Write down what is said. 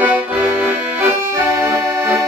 (no speech)